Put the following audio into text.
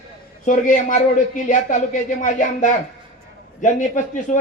स्वर्गीय मारवाड वकील या तालुक्याचे माजी आमदार, ज्यांनी 35.